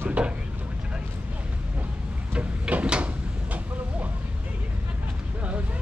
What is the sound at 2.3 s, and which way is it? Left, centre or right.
Drawer open or close, right.